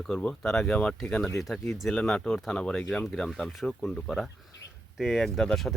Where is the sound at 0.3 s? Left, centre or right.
Centre.